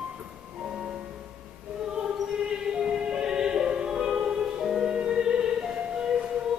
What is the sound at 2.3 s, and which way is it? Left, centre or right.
Music, centre.